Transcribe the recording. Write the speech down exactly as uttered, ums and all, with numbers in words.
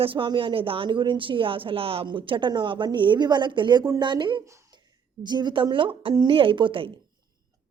స్వామి అనే దాని గురించి అసలు ఆ ముచ్చటను అవన్నీ ఏవి వాళ్ళకి తెలియకుండానే జీవితంలో అన్నీ అయిపోతాయి.